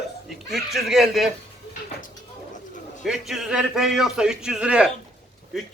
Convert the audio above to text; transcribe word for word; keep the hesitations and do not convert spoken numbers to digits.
üç yüz geldi. üç yüz üzeri peyi yoksa üç yüz liraya.